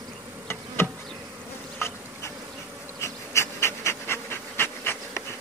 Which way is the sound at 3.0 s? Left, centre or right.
Left.